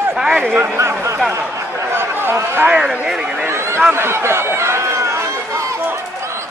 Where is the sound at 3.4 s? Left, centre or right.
Right.